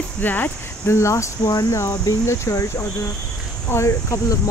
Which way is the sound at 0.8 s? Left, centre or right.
Left.